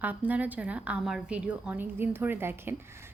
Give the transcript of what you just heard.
আপনারা যারা আমার ভিডিও অনেক দিন ধরে দেখেন,